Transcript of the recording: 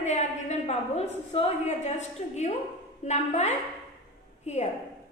They are given bubbles. So here just give number here.